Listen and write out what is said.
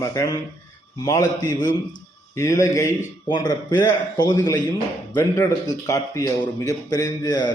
மாலத்தீவு, இலங்கை போன்ற பிற பகுதிகளையும் வென்றெடுத்து காட்டிய ஒரு மிகப்பெரிய.